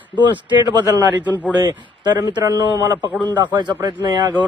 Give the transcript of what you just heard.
दोन स्टेट बदलणार इथून पुढे. तर मित्रांनो, मला पकडून दाखवायचा प्रयत्न या.